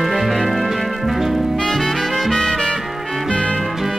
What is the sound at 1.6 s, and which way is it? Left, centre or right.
Music, centre.